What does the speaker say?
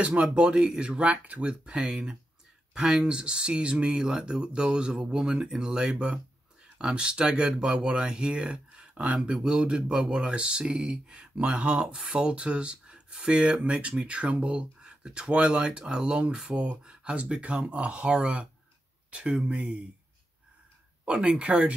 My body is racked with pain. Pangs seize me like those of a woman in labor. I'm staggered by what I hear. I am bewildered by what I see. My heart falters. Fear makes me tremble. The twilight I longed for has become a horror to me. What an encouraging